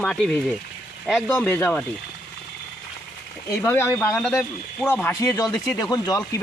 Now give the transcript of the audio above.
মাটি ভেজে, একদম ভেজা মাটি। এইভাবে আমি বাগানটাতে পুরো ভাসিয়ে জল দিচ্ছি। দেখুন জল কী।